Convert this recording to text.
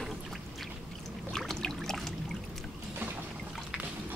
(no speech)